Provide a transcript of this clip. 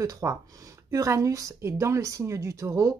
3. Uranus est dans le signe du Taureau.